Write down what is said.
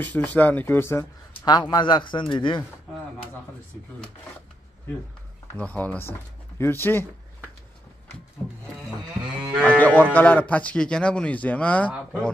Turishlarini ko'rsin. Xalq maza qilsin deydi-yu. Ha, maza qilishsin ko'rib. Yur. Xudo xohlasa. Yurchi. Aka, orqalari pachka ekan-a buningizni ham, ha?